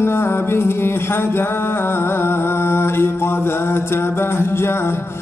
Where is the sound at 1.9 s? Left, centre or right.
Left.